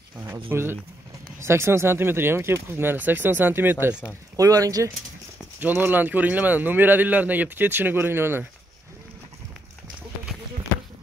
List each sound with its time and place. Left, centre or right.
0.2 s speech: right
4.4 s speech: right
5.6 s a man's voice: right